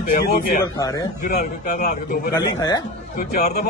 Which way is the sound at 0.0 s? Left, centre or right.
Left.